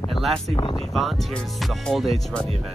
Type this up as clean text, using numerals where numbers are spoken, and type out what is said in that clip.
And lastly, we'll need volunteers for the whole day to run the event.